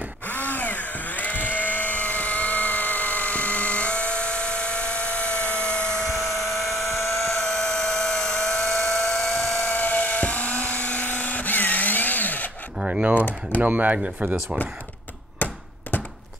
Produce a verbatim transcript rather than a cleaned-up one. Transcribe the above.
All right, no, no magnet for this one.